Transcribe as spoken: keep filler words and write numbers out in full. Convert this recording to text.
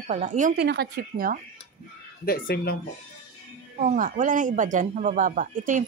Pala. Yung pinaka-cheap nyo? Hindi, same lang po. Oo nga. Wala nang iba dyan na mababa. Ito yung